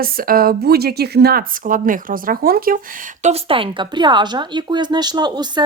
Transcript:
Будь-яких надскладних розрахунків, товстенька пряжа, яку я знайшла у себе.